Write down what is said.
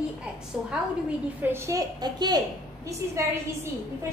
So how do we differentiate? Again, this is very easy.